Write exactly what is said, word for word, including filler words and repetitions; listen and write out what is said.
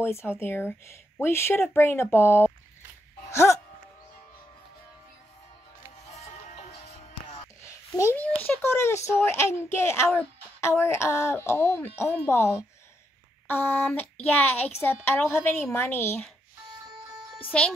Boys out there. We should have brought a ball. Huh. Maybe we should go to the store and get our our uh own own ball. Um, yeah, except I don't have any money. Same.